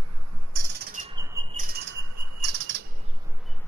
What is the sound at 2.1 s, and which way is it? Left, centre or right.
Bird flight, right.